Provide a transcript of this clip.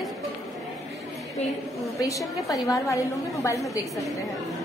Patient के परिवार वाले लोग भी मोबाइल में देख सकते हैं।